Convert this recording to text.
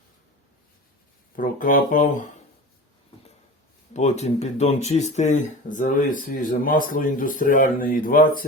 Прокапав. Потім піддон чистий, залив свіже масло індустріальне І20.